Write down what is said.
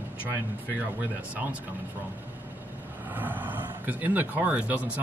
Try and figure out where that sound's coming from. Because in the car, it doesn't sound.